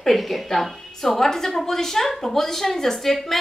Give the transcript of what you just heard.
Predicate term. So what is a proposition? Proposition is a statement.